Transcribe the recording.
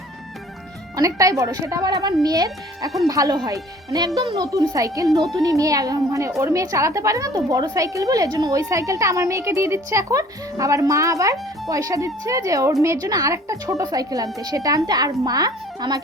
অনেকটাই বড়। সেটা আবার আমার মেয়ের এখন ভালো হয়, মানে একদম নতুন সাইকেল, নতুনই মেয়ে, মানে ওর মেয়ে চালাতে পারে না তো বড় সাইকেল বলে, এর জন্য ওই সাইকেলটা আমার মেয়েকে দিয়ে দিচ্ছে এখন। আবার মা আবার পয়সা দিচ্ছে যে ওর মেয়ের জন্য আর একটা ছোটো সাইকেল আনতে, সেটা আনতে। আর মা আমাকে।